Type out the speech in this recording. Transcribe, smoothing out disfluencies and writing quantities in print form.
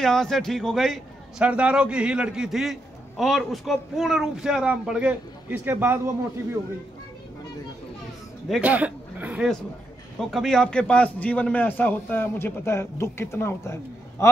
यहाँ से ठीक हो गई, सरदारों की ही लड़की थी और उसको पूर्ण रूप से आराम पड़ गए। इसके बाद वो मोटी भी हो गई। देखा फेस। तो कभी आपके पास जीवन में ऐसा होता है, मुझे पता है दुख कितना होता है।